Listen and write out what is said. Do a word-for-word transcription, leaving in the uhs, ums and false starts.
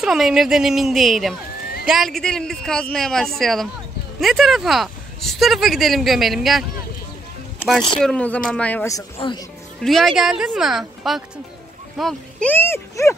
Ama Emir'den emin değilim. Gel gidelim biz kazmaya başlayalım. Ne tarafa? Şu tarafa gidelim gömelim gel. Başlıyorum o zaman ben yavaş. Ay. Rüya geldin mi? Baktım. Ne oldu? Hii, Rüya.